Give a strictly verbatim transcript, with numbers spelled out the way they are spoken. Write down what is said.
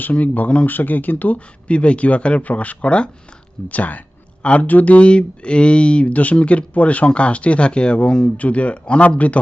দশমিক ভগ্নাংশকে কিন্তু P by Q আকারে প্রকাশ করা যায়। আর যদি এই দশমিকের পরে সংখ্যা আসতেই থাকে এবং যদি অনাবৃত।